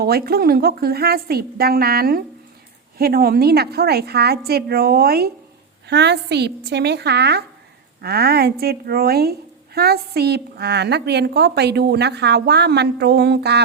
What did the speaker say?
100ครึ่งหนึ่งก็คือ 50 ดังนั้น เห็ดหอมนี่หนักเท่าไหร่คะ 750 ใช่ไหมคะ 750นักเรียนก็ไปดูนะคะว่ามันตรงกั